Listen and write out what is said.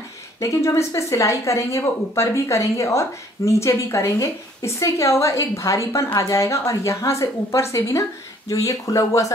लेकिन जो हम इस पे सिलाई करेंगे वो ऊपर भी करेंगे और नीचे भी करेंगे। इससे क्या होगा, एक भारीपन आ जाएगा और यहाँ से ऊपर से भी ना जो ये खुला हुआ सा।